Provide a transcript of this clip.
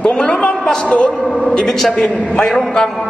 Kung lumampas doon, ibig sabihin, mayroon kang